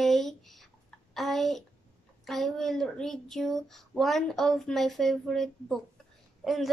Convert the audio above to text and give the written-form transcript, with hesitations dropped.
I will read you one of my favorite book. And